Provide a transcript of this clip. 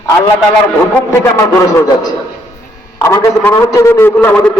আল্লাহ তাআলার হুকুম থেকে আমরা দূরে সরে যাচ্ছি। আমার কাছে মনে হচ্ছে যে এগুলো আমাদের।